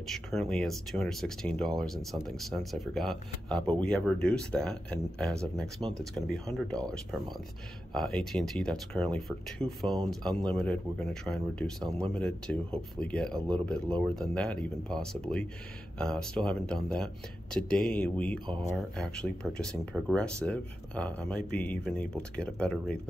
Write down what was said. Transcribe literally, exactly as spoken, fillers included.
Which currently is two hundred sixteen dollars and something cents, I forgot. Uh, but we have reduced that, and as of next month, it's gonna be a hundred dollars per month. Uh, A T and T, that's currently for two phones, unlimited. We're gonna try and reduce unlimited to hopefully get a little bit lower than that, even possibly. Uh, still haven't done that. Today, we are actually purchasing Progressive. Uh, I might be even able to get a better rate.